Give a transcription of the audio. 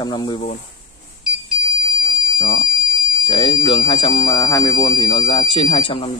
250V. Đó. Cái đường 220V thì nó ra trên 250.